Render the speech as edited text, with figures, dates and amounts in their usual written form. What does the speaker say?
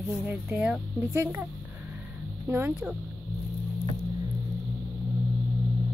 Hingkhe bichingka nonchu.